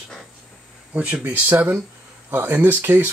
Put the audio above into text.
which would be 7. In this case,